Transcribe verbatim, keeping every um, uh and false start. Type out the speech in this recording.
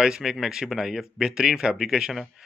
में एक मैक्सी बनाई है, बेहतरीन फैब्रिकेशन है।